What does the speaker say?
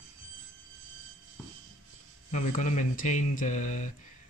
Now we're going to maintain the